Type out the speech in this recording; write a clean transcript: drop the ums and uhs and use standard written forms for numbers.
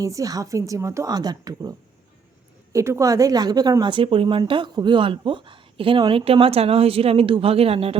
নিয়েছি half inch মতো আদার টুকরো। এটুকু আদাই লাগবে, কারণ মাছের পরিমাণটা খুবই অল্প। এখানে অনেকটা মাছ আনা হয়েছিল, আমি দুভাগে রান্নাটা।